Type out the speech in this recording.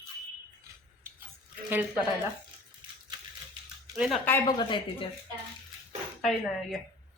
Help करायला. ये ना, काय बघत आहे त्याच्यात? काही नाही, ये.